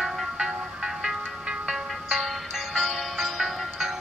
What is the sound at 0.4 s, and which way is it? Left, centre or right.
Music, centre.